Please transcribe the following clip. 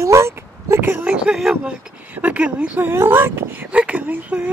Walk. We're going for a walk. We're going for a walk. We're going for a